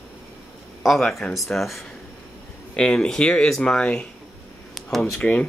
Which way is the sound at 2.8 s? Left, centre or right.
Centre.